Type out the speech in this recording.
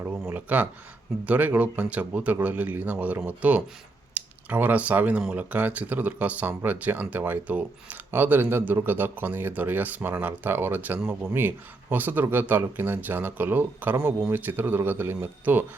ಮಾಡುವ ಮೂಲಕ ದೊರೆಗಳು ಪಂಚಭೂತಗಳಲ್ಲಿ ಲೀನವಾದರು ಮತ್ತು ಅವರ ಸಾವಿನ ಮೂಲಕ ಚಿತ್ರದುರ್ಗ ಸಾಮ್ರಾಜ್ಯ ಅಂತ್ಯವಾಯಿತು. ಆದ್ದರಿಂದ ದುರ್ಗದ ಕೊನೆಯ ದೊರೆಯ ಸ್ಮರಣಾರ್ಥ ಅವರ ಜನ್ಮಭೂಮಿ ಹೊಸದುರ್ಗ ತಾಲೂಕಿನ ಜಾನಕಲ್ಲು, ಕರ್ಮಭೂಮಿ ಚಿತ್ರದುರ್ಗದಲ್ಲಿ ಮತ್ತು.